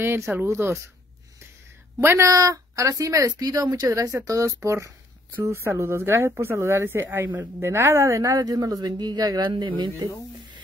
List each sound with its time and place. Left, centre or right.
0.0 s speech: right
2.0 s speech: right